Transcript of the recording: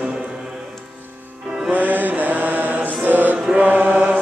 When as the cross.